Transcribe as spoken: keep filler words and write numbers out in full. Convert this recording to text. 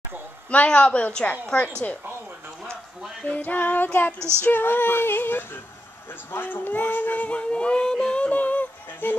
My Hot Wheel track, part two. It all got destroyed. As Michael Busch just went right into it, and he